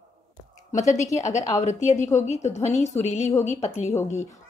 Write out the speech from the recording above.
मतलब देखिए, अगर आवृत्ति अधिक होगी तो ध्वनि सुरीली होगी, पतली होगी।